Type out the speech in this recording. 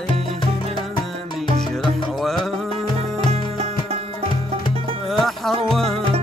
هنا من جرح رواح.